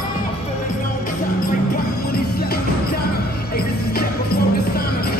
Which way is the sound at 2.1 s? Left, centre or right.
Left.